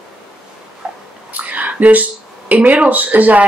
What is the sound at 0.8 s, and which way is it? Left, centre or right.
Bathtub, right.